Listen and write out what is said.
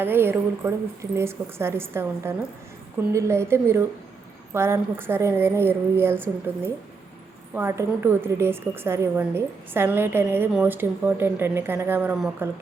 అలాగే ఎరువులు కూడా 15 డేస్కి ఒకసారి ఇస్తూ ఉంటాను. కుండీల్లో అయితే మీరు వారానికి ఒకసారి ఏదైనా ఎరువు వేయాల్సి ఉంటుంది. వాటరింగ్ 2-3 డేస్కి ఒకసారి ఇవ్వండి. సన్లైట్ అనేది మోస్ట్ ఇంపార్టెంట్ అండి కనకాంబరం మొక్కలకి.